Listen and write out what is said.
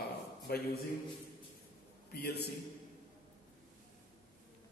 By using PLC.